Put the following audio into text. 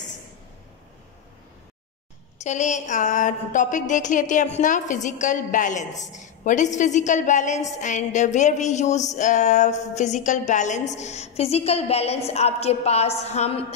चलें, टॉपिक देख लेते हैं अपना, physical balance. What is physical balance and where we use physical balance? Physical balance आपके पास हम